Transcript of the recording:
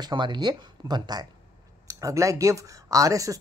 हमारे लिए बनता है। अगला है give RS।